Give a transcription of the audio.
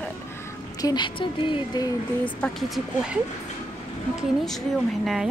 كاين حتى des spaghettis كحل ما كاينينش اليوم هنايا.